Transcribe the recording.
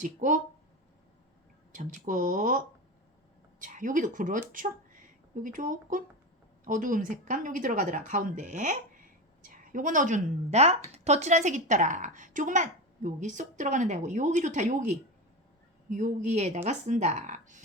찍고 점 찍고. 자, 여기도 그렇죠. 여기 조금 어두운 색감 여기 들어가더라. 가운데. 자, 요거 넣어준다. 더 진한 색 있더라. 조금만 여기 쏙 들어가는 데하고 여기 좋다. 여기에다가 쓴다.